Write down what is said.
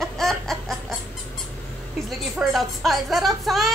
He's looking for it outside. Is that outside?